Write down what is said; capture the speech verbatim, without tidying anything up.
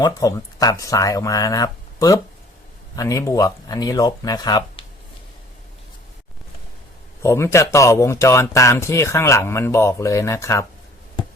มติผมตัดสายออกมานะครับปุ๊บ อันนี้บวก อันนี้ลบนะครับ ผมจะต่อวงจรตามที่ข้างหลังมันบอกเลยนะครับ